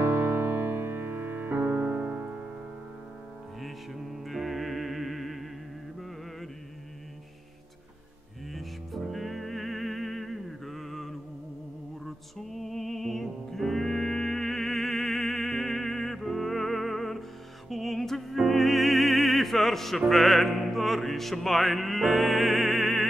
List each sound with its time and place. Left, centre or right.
0.0 s music: right
1.8 s music: right
4.3 s music: centre
8.5 s music: centre
12.4 s music: centre